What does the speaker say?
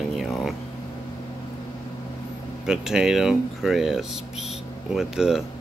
Y'all. Potato crisps with the